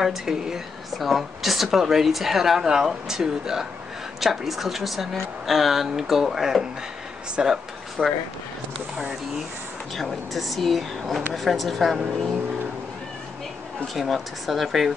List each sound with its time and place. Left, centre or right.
0.0 s a woman's voice: centre
8.0 s speech: right
9.9 s a woman's voice: centre
13.9 s a woman's voice: centre